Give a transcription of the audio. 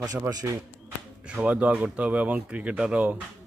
পাশাপাশি সবাই দোয়া করতে হবে এবং ক্রিকেটাররাও।